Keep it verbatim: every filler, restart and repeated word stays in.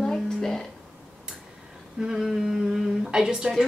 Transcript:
Liked that. Mm, I just don't.